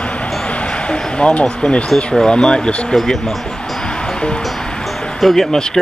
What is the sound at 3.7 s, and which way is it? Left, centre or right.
Music, left.